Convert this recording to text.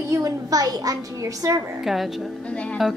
You invite onto your server. Gotcha. And they have